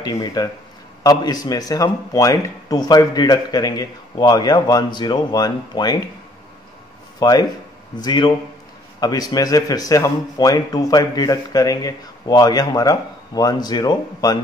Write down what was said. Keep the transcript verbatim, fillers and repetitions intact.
Metre. अब इसमें से हम point two five deduct करेंगे, वो आ गया one zero one point five zero. अब इसमें से फिर से हम point two five deduct करेंगे, वो आ गया हमारा one zero one.